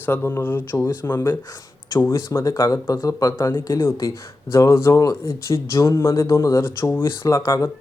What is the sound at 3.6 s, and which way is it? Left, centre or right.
Speech, left.